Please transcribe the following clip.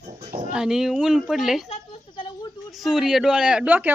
आणि ऊन पडले, सूर्य डोक्या.